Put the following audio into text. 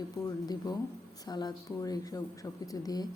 পুর দিব, সালাদ পুর এসব সব কিছু দিয়ে।